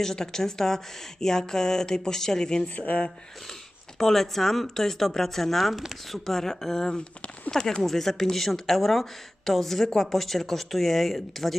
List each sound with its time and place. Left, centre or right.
0.0 s speech: centre
2.7 s speech: left
3.9 s speech: centre